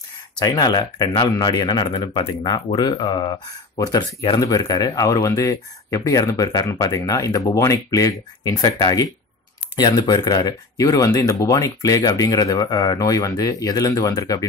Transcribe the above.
சைனாவில் 2 நாள் முன்னாடி என்ன நடந்ததுன்னு பார்த்தீங்கன்னா, ஒருத்தர் இறந்து போயிருக்காரு. அவர் வந்து எப்படி இறந்து போயிருக்காருன்னு பார்த்தீங்கன்னா, இந்த bubonic plague infect ஆகி இறந்து போயிருக்கிறாரு. இவர் வந்து இந்த புபானிக் பிளேக் அப்படிங்கிறத நோய் வந்து எதுலேருந்து வந்திருக்கு அப்படின்னு.